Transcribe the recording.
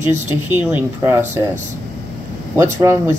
Just a healing process. What's wrong with